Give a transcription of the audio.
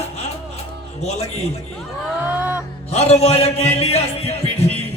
बोला की हरवाया गेली असती पिढी.